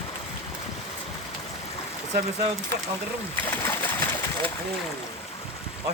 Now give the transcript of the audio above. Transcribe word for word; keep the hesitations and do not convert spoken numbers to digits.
Kısa mesafe tutsak kaldırır mı? Oho.